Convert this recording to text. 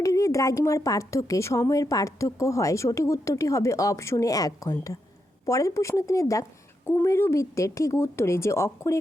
Degree দ্রাঘিমার পার্থক্যে সময়ের পার্থক্য হয়। সঠিক উত্তরটি হবে অপশনে 1 ঘন্টা। পরের প্রশ্ন 3-এর দাগ, কুমেরু বৃত্তের ঠিক উত্তরে যে অক্ষরেখা।